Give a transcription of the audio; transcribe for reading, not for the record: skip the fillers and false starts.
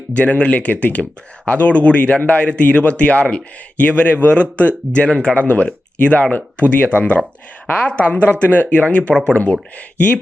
ജനങ്ങളിലേക്ക് എത്തിക്കും. അതോടുകൂടി 2026 ഇവരെ വെറുത്ത് ജനം കടന്നു വരും. ഇതാണ് പുതിയ തന്ത്രം. ആ തന്ത്രത്തിന് ഇറങ്ങി പുറപ്പെടുമ്പോൾ ഈ